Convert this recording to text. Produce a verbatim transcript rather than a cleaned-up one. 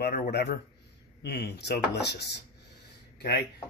Butter, whatever. Mmm, so delicious. Okay.